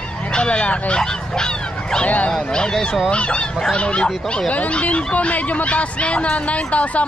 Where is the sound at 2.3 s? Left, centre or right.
Centre.